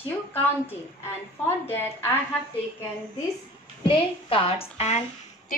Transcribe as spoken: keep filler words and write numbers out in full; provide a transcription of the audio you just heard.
You counting, and for that I have taken these play cards and.